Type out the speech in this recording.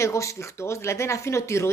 Εγώ σφιχτός, δηλαδή δεν αφήνω τη ροή.